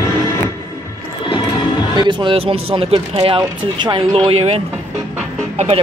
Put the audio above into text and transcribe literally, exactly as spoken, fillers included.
Maybe it's one of those ones that's on the good payout to try and lure you in. I bet it.